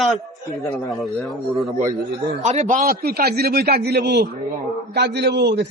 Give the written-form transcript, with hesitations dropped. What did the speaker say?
আরে বা তুই কাক দিলে বই, কাক দিলে বউ, কাক দিলে বউ।